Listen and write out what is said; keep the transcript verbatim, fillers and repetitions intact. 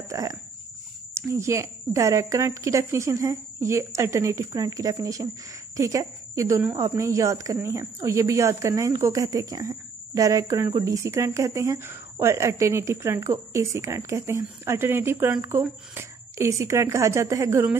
है। ये direct current की डेफिनेशन है, ये अल्टरनेटिव करंट की डेफिनेशन, ठीक है। ये दोनों आपने याद करनी है और ये भी याद करना है इनको कहते क्या हैं। डायरेक्ट करंट को डीसी करंट कहते हैं और अल्टरनेटिव करंट को एसी करंट कहते हैं। अल्टरनेटिव करंट को एसी करंट कहा जाता है। घरों में।